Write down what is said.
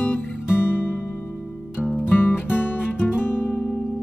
(no speech)